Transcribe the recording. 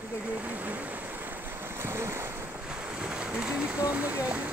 Burada gördüğünüz gibi. Gecenin ilk kalanına geldim.